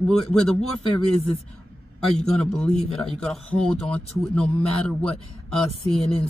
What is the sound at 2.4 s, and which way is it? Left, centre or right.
Speech, centre.